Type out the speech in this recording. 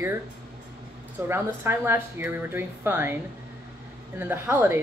So around this time last year, we were doing fine. And then the holidays.